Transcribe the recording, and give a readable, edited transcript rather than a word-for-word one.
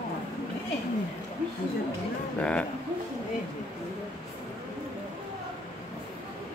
Look at that.